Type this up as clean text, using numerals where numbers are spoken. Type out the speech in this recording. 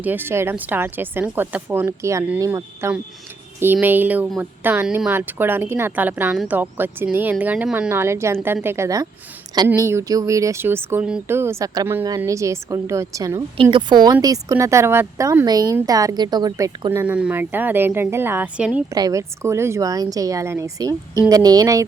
Videos చేయడం start చేశాను. కొత్త ఫోన్కి అన్నీ మొత్తం ఈమెయిల్ మొత్తం అన్నీ మార్చుకోవడానికి నా తల ప్రాణం తోక్కొచ్చింది. ఎందుకంటే మన నాలెడ్జ్ అంతంతే కదా, అన్నీ యూట్యూబ్ వీడియోస్ చూసుకుంటూ సక్రమంగా అన్నీ చేసుకుంటూ వచ్చాను. ఇంకా ఫోన్ తీసుకున్న తర్వాత మెయిన్ టార్గెట్ ఒకటి పెట్టుకున్నాను అనమాట. అదేంటంటే లాస్యని private school join చేయాలనేసి. ఇంకా నేనైతే.